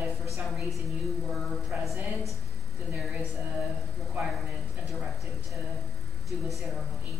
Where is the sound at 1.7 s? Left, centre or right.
Centre.